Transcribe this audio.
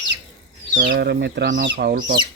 तर मित्रांनो, foul pox.